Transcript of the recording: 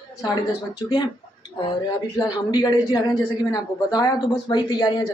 10:30 बज चुके हैं और अभी फ़िलहाल हम भी गणेश जी रख रहे हैं जैसे कि मैंने आपको बताया, तो बस वही तैयारियां।